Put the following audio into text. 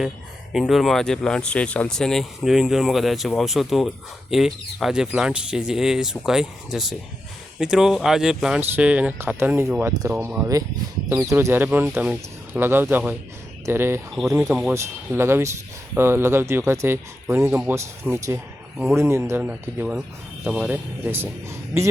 ઇન્ડોરમાં આ જે પ્લાન્ટ છે ચાલશે નહીં. જો ઇન્ડોરમાં કદાચ વાવશો તો એ આ જે પ્લાન્ટ્સ છે એ સુકાઈ જશે. મિત્રો, આ જે પ્લાન્ટ્સ છે એને ખાતરની જો વાત કરવામાં આવે તો મિત્રો, જ્યારે પણ તમે લગાવતા હોય ત્યારે વર્મી કમ્પોસ્ટ લગાવતી વખતે વર્મી કમ્પોસ્ટ નીચે મૂળની અંદર નાખી દેવાનું તમારે રહેશે. બીજી